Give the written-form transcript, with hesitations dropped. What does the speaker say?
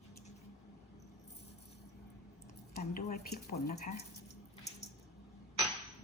ตามด้วยพริกป่นนะคะ